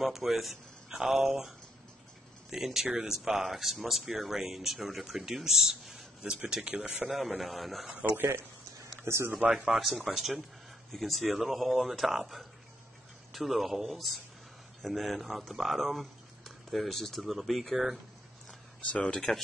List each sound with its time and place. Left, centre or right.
0.0 s speech: centre
2.5 s speech: centre
7.1 s speech: centre
9.0 s speech: right
9.7 s speech: centre
18.9 s speech: centre